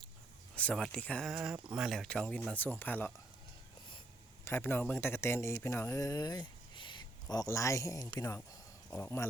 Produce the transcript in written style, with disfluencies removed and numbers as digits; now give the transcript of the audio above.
สวัสดีครับ มาแล้วช่องวินมันส่งพาเลาะ พาพี่น้องเบิ่งตะกะแตนอีกพี่น้องเอ้ย ออกลายแห้งพี่น้องออกมา